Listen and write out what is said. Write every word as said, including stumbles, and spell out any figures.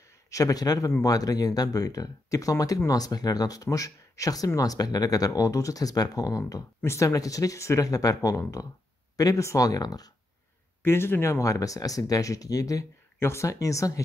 Şəbəkələr və mübadilə yenidən böyüdü. Diplomatik münasibətlərdən tutmuş şəxsi münasibətlərə qədər olduqca tez bərpa olundu. Müstəmləkəçilik sürətlə bərpa olundu. Belə bir sual yaranır. Birinci Dünya müharibəsi əsl dəyişiklik idi, yoxsa insan